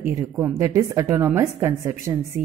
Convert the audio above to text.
இருக்கும். That is autonomous conception.